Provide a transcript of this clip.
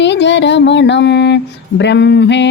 నిజరమణం.